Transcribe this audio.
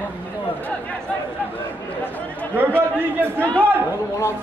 Gökhan iyi gel Gökhan. Oğlum 16.